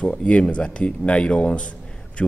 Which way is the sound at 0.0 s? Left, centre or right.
Left.